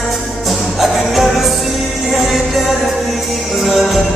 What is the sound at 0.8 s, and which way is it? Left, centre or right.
Music, centre.